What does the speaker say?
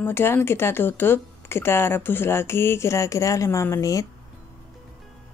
Kemudian kita tutup, kita rebus lagi kira-kira 5 menit.